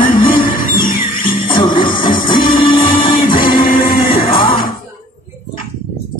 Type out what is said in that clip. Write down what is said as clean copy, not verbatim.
So this is.